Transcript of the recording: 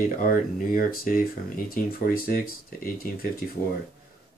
Art in New York City from 1846 to 1854.